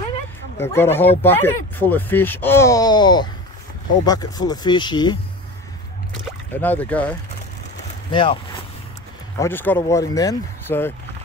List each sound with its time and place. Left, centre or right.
0.6 s speech: centre
6.5 s speech: centre
8.1 s speech: centre
9.4 s speech: centre